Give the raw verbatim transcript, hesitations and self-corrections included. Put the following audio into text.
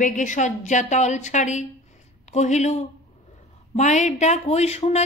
বেগে শয্যা তল ছাড়ি কহিল, মায়ের ডাক ওই শোনা।